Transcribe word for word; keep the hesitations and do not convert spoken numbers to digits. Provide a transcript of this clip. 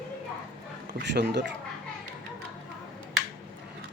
খুব সুন্দর।